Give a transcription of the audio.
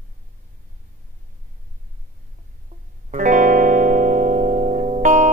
(no speech)